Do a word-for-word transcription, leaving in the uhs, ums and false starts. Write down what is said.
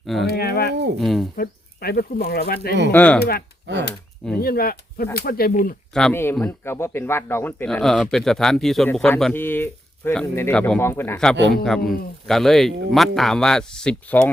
เออ เอาง่ายๆว่า อืม เพิ่นไปเพิ่นคุณหมองละวัดไหน เออ หมองที่วัด อ่า อืม ได้ยินว่าเพิ่นเป็นคนใจบุญ ครับ นี่มันก็บ่เป็นวัดดอกมันเป็น เออเออเป็นสถานที่ส่วนบุคคลเพิ่น สถานที่เพิ่นใน ครับผม เจ้าของเพิ่นน่ะ ครับผมครับอืมก็เลยมาตามว่าสิบสอง